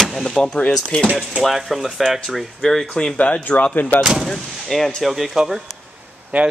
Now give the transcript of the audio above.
And the bumper is paint match black from the factory. Very clean bed, drop-in bed liner, and tailgate cover. It has